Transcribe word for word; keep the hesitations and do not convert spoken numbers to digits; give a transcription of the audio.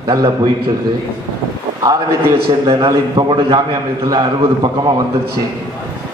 நல்லா போயிட்டுருக்கு. ஆரம்பித்து வச்சிருந்ததுனால இப்போ கூட ஜாமியா மில்லியத்தில் அறுபது பக்கமாக வந்துருச்சு.